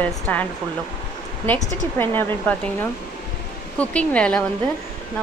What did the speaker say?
Stand ஃபுல்லும். Next tip என்ன அப்படின்னு பார்த்தீங்கன்னா, குக்கிங் வேலை வந்து.